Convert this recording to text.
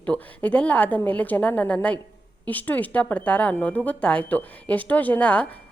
ಇದೆಲ್ಲ ಆದ ಮೇಲೆ ಜನ ನನ್ನನ್ನು ಇಷ್ಟು ಇಷ್ಟಪಡ್ತಾರಾ ಅನ್ನೋದು ಗೊತ್ತಾಯಿತು. ಎಷ್ಟೋ ಜನ.